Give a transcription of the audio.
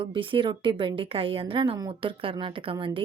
ಬಿಸಿ ರೊಟ್ಟಿ ಬೆಂಡೆಕಾಯಿ ಅಂದ್ರೆ ನಮ್ಮ ಉತ್ತರ ಕರ್ನಾಟಕ ಮಂದಿ.